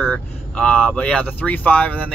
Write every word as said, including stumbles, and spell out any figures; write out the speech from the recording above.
Uh, but yeah, the three five, and then